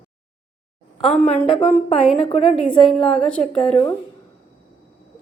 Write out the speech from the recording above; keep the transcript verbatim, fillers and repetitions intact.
ఆ మండపం పైన కూడా డిజైన్ లాగా చెక్కారు.